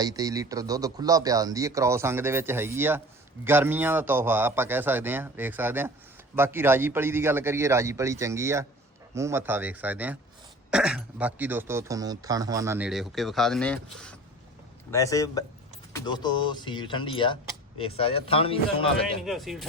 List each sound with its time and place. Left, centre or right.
0.0 s speech: centre
19.2 s speech: centre